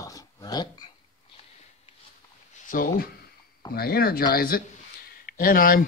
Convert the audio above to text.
Right? So when I energize it and I'm